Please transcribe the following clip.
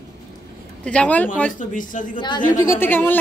তো জামাল, মানুষ তো বিশ্বাসই করতে ডিউটি করতে কেমন?